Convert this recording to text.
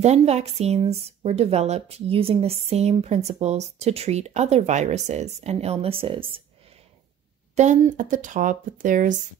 Then vaccines were developed using the same principles to treat other viruses and illnesses. Then at the top, there's